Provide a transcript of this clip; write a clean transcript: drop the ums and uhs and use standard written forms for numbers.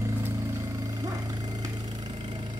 (no speech)